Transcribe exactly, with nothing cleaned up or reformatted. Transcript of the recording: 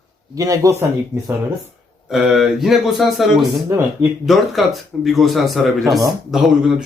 Yine Gosen ip mi sararız? Ee, yine gosen sararız. Uygun değil mi? İp dört kat bir gosen sarabiliriz. Tamam. Daha uyguna.